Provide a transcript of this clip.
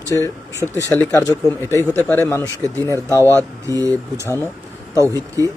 সবচেয়ে শক্তিশালী কার্যক্রম এটাই হতে পারে, মানুষকে দ্বীনের দাওয়াত দিয়ে বুঝানো তাওহীদ কি।